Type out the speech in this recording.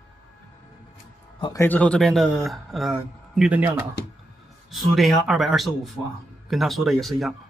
好，开之后这边的绿灯亮了啊，输出电压225伏啊，跟他说的也是一样。